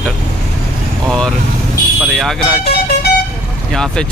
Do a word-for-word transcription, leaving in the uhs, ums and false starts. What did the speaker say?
और प्रयागराज यहाँ से।